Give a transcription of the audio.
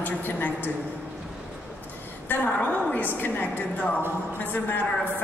Interconnected. They're not always connected, though. As a matter of